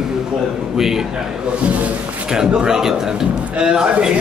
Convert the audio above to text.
We can break it and.